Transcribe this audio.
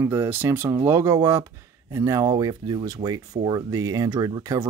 The Samsung logo up, and now all we have to do is wait for the Android recovery.